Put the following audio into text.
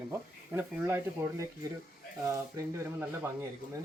ഇങ്ങനെ ഫുള്ളായിട്ട് ബോർഡിലേക്ക് ഈ ഒരു പ്രിന്റ് വരുമ്പോൾ നല്ല ഭംഗിയായിരിക്കും.